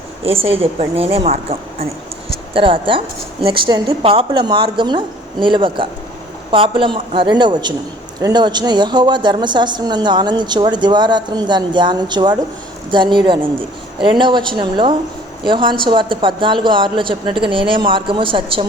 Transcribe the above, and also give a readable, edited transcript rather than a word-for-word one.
యేసయ్య చెప్పాడు నేనే మార్గం అని. తర్వాత నెక్స్ట్ ఏంటి? పాపుల మార్గమున నిలవక. రెండవ వచనం యెహోవా ధర్మశాస్త్రం నందు ఆనందించేవాడు, దివారాత్రం దాన్ని ధ్యానించేవాడు ధన్యుడు అనింది. రెండవ వచనంలో యోహాను సువార్త 14:6లో చెప్పినట్టుగా నేనే మార్గము, సత్యము.